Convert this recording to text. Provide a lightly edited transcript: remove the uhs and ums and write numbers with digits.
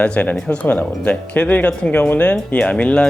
아밀라제라는 효소가 나오는데, 걔들 같은 경우는 이 아밀라제